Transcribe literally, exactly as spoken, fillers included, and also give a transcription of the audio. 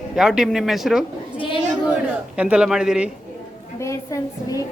ಯಾವ ಟೀಮ್ ನಿಮ್ಮ ಹೆಸರು? ಎಂತೆಲ್ಲ ಮಾಡಿದ್ದೀರಿ? ಬೇಸನ್ ಸ್ವೀಟ್.